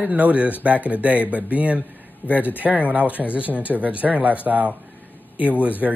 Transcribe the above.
Didn't know this back in the day, but being vegetarian, when I was transitioning to a vegetarian lifestyle, it was very